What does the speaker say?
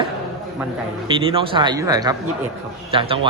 มั่นใจ ปีนี้น้องชายอายุเท่าไหร่ครับ 21ครับ จากจังหวัด